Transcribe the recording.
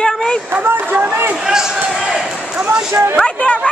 Jeremy. Come on, Jeremy. Come on, Jeremy. Right there.